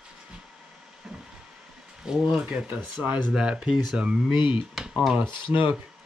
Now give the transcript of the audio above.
Look at the size of that piece of meat on a snook.